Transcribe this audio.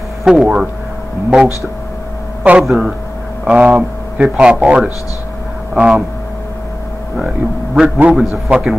Before most other hip-hop artists. Rick Rubin's a fucking